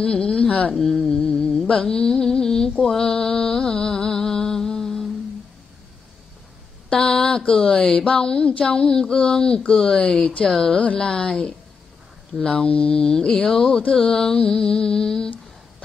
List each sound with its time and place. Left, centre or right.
0.0 s speech: left
0.7 s music: centre
1.0 s a sound: centre
1.7 s music: left
6.9 s mantra: centre
7.7 s music: centre
8.0 s speech: left
9.7 s music: centre
12.6 s speech: left
13.3 s music: centre